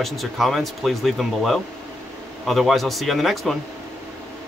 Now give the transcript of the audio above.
Questions or comments, please leave them below. Otherwise, I'll see you on the next one.